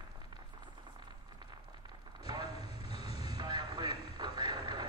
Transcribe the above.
One giant leap for mankind.